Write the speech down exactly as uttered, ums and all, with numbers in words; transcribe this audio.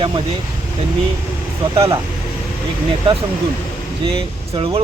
त्यामध्ये त्यांनी स्वतःला एक नेता समजून जे चळवळ.